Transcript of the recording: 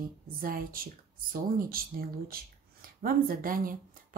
Зайчик, солнечный луч. Вам задание.